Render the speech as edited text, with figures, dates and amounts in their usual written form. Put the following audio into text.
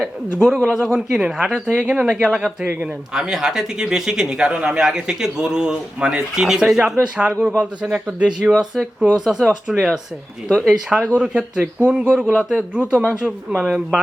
গরুগুলা যখন কিনেন, হাটের থেকে কিনেন নাকি এলাকার থেকে কিনেন? আমি হাটে থেকে বেশি কিনি, কারণ আমি আগে থেকে গরু মানে চিনি। আচ্ছা, এই যে আপনি ষাঁড় গরু পালতেছেন, একটা দেশীয় আছে, ক্রস আছে, অস্ট্রেলিয়া আছে, তো এই ষাঁড় গরুর ক্ষেত্রে কোন গরুগুলাতে দ্রুত মাংস মানে?